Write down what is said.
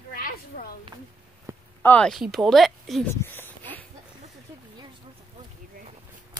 Grass from? He pulled it. That must have took years worth of work, Adrian.